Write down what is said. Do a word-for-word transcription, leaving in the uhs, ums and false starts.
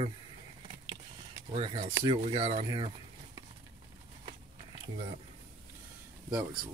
We're gonna kind of see what we got on here. That, that looks